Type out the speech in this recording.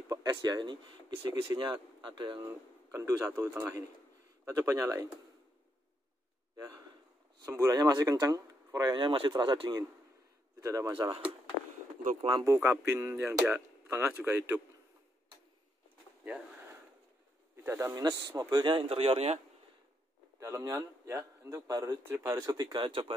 Tipe S ya, ini kisi-kisinya ada yang kendu satu di tengah ini. Kita coba nyalain ya, semburannya masih kencang, freonnya masih terasa dingin, tidak ada masalah. Untuk lampu kabin yang di tengah juga hidup ya, tidak ada minus mobilnya, interiornya, dalamnya ya. Untuk baris ketiga coba.